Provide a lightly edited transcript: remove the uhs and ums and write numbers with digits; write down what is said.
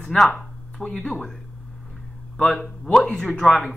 It's not. It's what you do with it. But what is your driving